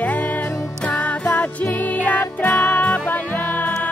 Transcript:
Quero cada dia trabalhar.